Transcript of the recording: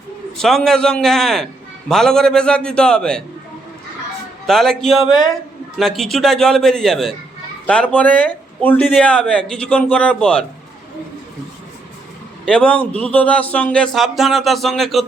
সঙ্গে সঙ্গে, হ্যাঁ, ভালো করে প্রেসার দিতে হবে। তাহলে কি হবে না, কিছুটা জল বেরিয়ে যাবে। তারপরে উল্টি দেওয়া হবে কিছুক্ষণ করার পর, এবং দ্রুততার সঙ্গে সাবধানতার সঙ্গে।